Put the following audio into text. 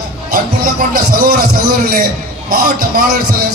அன்புள்ளம் கொண்ட சகோதர சகோதரிகளே, மாவட்ட மாணவர்.